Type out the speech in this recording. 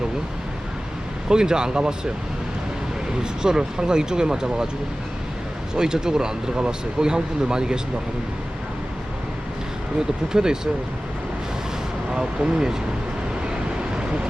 조금. 거긴 제가 안 가봤어요. 여기 숙소를 항상 이쪽에만 잡아가지고 소이 저쪽으로 안 들어가 봤어요. 거기 한국 분들 많이 계신다고 하던데. 그리고 또 뷔페도 있어요. 그래서 아, 고민이에요 지금.